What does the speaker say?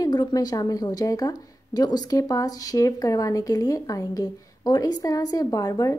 Group में शामिल हो जाएगा जो उसके पास शेव करवाने के लिए आएंगे। और इस तरह से बार्बर।